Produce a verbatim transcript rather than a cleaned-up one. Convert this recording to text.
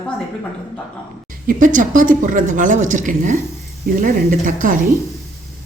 அதை எப்படி பண்ணுறதுன்னு பார்க்கலாம். இப்போ சப்பாத்தி போடுற அந்த வலை வச்சுருக்கேங்க. இதில் ரெண்டு தக்காளி.